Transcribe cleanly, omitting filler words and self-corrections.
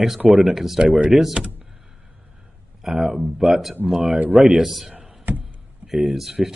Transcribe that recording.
X coordinate can stay where it is, but my radius is 50.